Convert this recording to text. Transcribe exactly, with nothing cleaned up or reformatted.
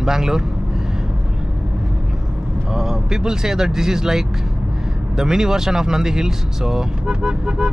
Bangalore. Uh, people say that this is like the mini version of Nandi Hills. So.